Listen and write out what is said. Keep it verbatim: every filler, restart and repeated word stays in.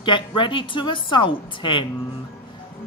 Get ready to assault him.